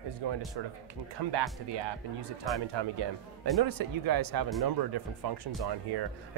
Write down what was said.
is going to sort of can come back to the app and use it time and time again. I noticed that you guys have a number of different functions on here.